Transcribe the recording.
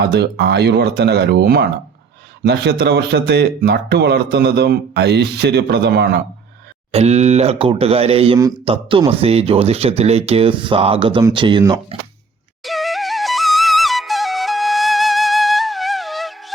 അത് ആയുർവർദ്ധനകരവുമാണ്. നക്ഷത്രവൃക്ഷത്തെ നട്ടുവളർത്തുന്നതും ഐശ്വര്യപ്രദമാണ്. എല്ലാ കൂട്ടുകാരെയും തത്വമസി ജ്യോതിഷത്തിലേക്ക് സ്വാഗതം ചെയ്യുന്നു.